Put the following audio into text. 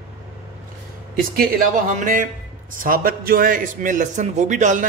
इसके अलावा हमने साबुत जो है इसमें लहसुन वो भी डालना।